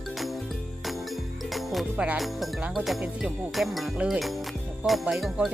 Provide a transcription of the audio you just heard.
โพธุปราชตรงกลางก็จะเป็นสีชมพูเข้มมากเลยแล้วก็ใบของเขา